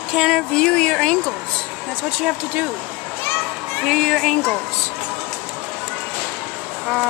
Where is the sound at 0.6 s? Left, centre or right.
Centre.